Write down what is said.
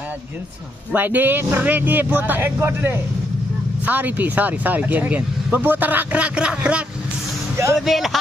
بھائی ݙے، پرے ݙے بوتل۔ ہک گھٹ ݙے۔ ساری پی، ساری، ساری، گھن، گھن۔ او بوتل رکھ، رکھ، رکھ، رکھ۔ او ویلھا۔